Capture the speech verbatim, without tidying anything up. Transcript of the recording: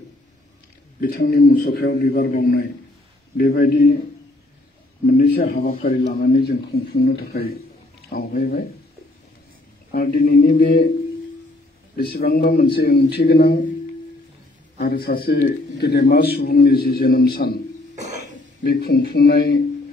बिथांनि मुसुखायाव बिबार बावनाय, बेबायदि मोननैसो हाबाफारि लानानै जों खुंफुंनो थाखाय आवगायबाय। आरो दिनैनि बे बेसेबांबा मोनसे ओंथि गोनां आरो सासे गेदेमा सुबुंनि जि जोनोम सान, बे खुंफुंनाय।